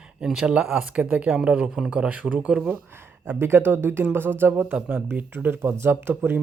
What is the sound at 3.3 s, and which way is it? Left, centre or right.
Speech, right.